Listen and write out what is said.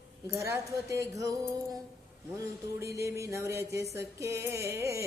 घरात होते गहू म्हणून तोडिले मी नवऱ्याचे सख्खे.